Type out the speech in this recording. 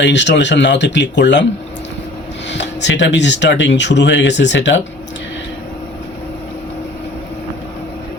Installation নাওতে click করলাম। Set up is starting, শুরু হয়ে গেছে সেট আপ।